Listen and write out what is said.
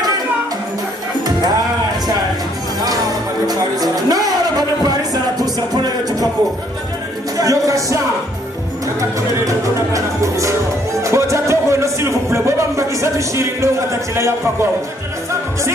Ah, chai. Non, on va Paris à tous, pour le Tupako. Yokasha. Bota toko no, s'il vous plaît. Boba mbakisa tushiri ndonga tatila ya pako.